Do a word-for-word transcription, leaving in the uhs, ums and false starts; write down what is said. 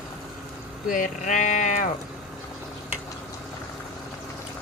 เปื่อยแล้ว